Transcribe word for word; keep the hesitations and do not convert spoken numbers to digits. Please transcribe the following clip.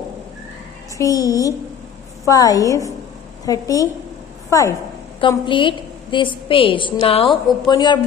three, five, thirty-five. Complete this page. Now open your